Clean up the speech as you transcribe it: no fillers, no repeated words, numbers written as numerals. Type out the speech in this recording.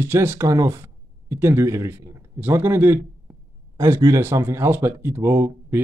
It's just kind of, it can do everything. It's not going to do it as good as something else, but it will be